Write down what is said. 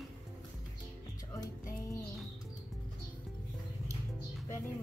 ឆ្អុយទេពេលនេះ។